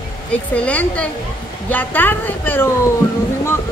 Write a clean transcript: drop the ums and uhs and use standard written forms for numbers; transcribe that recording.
Excelente, ya tarde, pero nos fuimos.